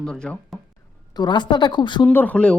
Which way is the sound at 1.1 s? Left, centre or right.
Left.